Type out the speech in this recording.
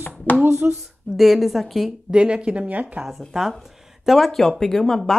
Usos dele aqui na minha casa, tá? Então, aqui, ó, peguei uma